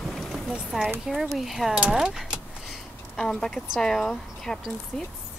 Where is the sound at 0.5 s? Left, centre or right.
Centre.